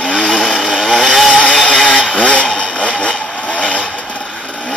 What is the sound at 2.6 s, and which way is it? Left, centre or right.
Vehicle, left.